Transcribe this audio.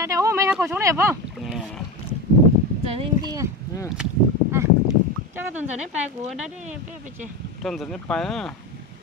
Đâu mấy thằng xuống này không? Giờ lên đi à. Cho cái tuần giờ này bài của đó đi bé bé chị. Tuần giờ này bài á.